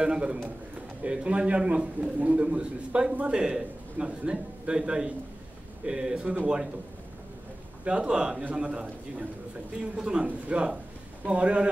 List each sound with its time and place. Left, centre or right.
0.0 s a man's voice: centre
7.8 s a man's voice: right
8.5 s a man's voice: right
9.8 s a man's voice: centre